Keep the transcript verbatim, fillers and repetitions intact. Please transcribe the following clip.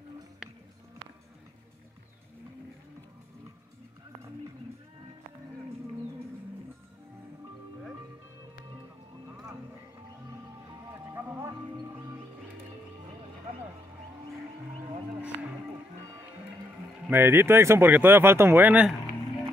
Medito, Exxon, porque todavía falta un buen, eh.